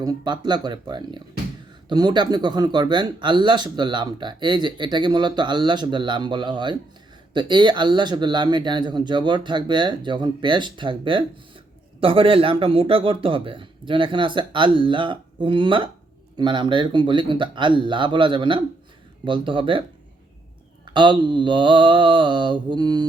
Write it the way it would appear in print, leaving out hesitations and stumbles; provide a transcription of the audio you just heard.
এবং পাতলা করে পড়ার নিয়ম। তো মোটা আপনি কখন করবেন? আল্লাহ শব্দ লামটা, এই যে এটাকে মূলত আল্লাহ শব্দ লাম বলা হয়। তো এই আল্লাহ শব্দ লামের ডানে যখন জবর থাকবে, যখন পেশ থাকবে, তখন এই লামটা মোটা করতে হবে। যেমন এখানে আছে আল্লাহ উম্মা, মানে আমরা এরকম বলি, কিন্তু আল্লাহ বলা যাবে না, বলতে হবে আল্লাহুম্মা।